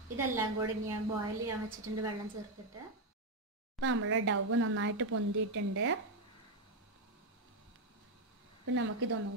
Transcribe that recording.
ഇതെല്ലാം കൂടി ഞാൻ ബോയിൽ ചെയ്യാൻ വെച്ചിട്ടുണ്ട് വെള്ളം ചേർത്തിട്ട്. അപ്പോൾ നമ്മുടെ ഡവ് നന്നായിട്ട് പൊന്തിയിട്ടുണ്ട്. അപ്പം നമുക്കിതൊന്നും